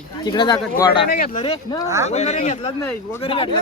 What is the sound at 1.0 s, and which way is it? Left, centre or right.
Speech, left.